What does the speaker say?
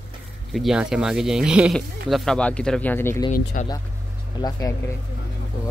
तो यहाँ से हम आगे जाएंगे मुजफ्फराबाद की तरफ, यहाँ से निकलेंगे इंशाअल्लाह, अल्लाह खैर करे। तो।